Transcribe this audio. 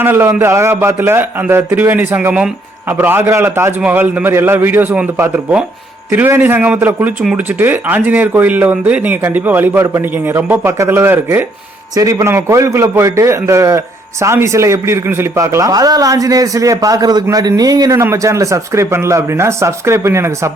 சேனலில் வந்து அலகாபாத்தில் அந்த திரிவேணி சங்கமம், அப்புறம் ஆக்ராவில் தாஜ்மஹால், இந்த மாதிரி எல்லா வீடியோஸும் வந்து பார்த்துருப்போம். திரிவேணி சங்கமத்தில் குளிச்சு முடிச்சுட்டு ஆஞ்சநேயர் கோயிலில் வந்து நீங்கள் கண்டிப்பாக வழிபாடு பண்ணிக்கோங்க. ரொம்ப பக்கத்தில் தான் இருக்குது. சரி, இப்போ நம்ம கோயிலுக்குள்ளே போயிட்டு அந்த சாமி சிலை எப்படி இருக்குன்னு சொல்லி பார்க்கலாம். பாதாள ஆஞ்சநேயர் சிலையை பார்க்கறதுக்கு முன்னாடி நீங்கள் இன்னும் நம்ம சேனலை சப்ஸ்கிரைப் பண்ணல அப்படின்னா சப்ஸ்கிரைப் பண்ணி எனக்கு